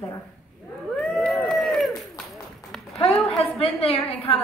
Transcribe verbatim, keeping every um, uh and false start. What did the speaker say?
There? Who has been there and kind of